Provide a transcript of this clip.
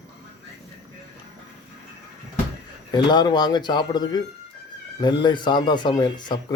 எல்லாரும் வாங்க சாப்பிட்றதுக்கு. நெல்லை சாந்தா சமையல். சப்ஸ்கிரைப்.